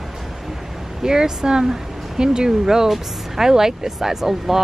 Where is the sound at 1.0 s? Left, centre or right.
Right.